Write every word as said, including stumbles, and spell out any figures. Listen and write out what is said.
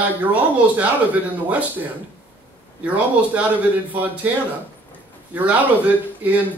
You're almost out of it in the West End. You're almost out of it in Fontana. You're out of it in